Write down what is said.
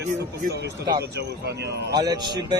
Podstawowy środek oddziaływania. Ale czy